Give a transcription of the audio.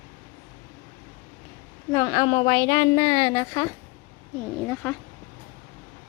ลองเอามาไว้ด้านหน้านะคะ อย่างนี้นะคะ